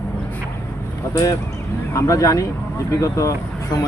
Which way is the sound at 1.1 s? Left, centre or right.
Left.